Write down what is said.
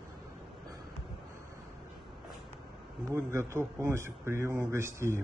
Будет готов полностью к приему гостей.